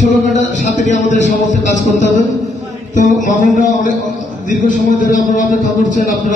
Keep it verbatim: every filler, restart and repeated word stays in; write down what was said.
স্লোগানটার সাথে নিয়ে আমাদের সমস্ত কাজ করতে হবে। তো মামুনরা অনেক দীর্ঘ সময় ধরে আপনারা অপেক্ষা করছেন, আপনারা।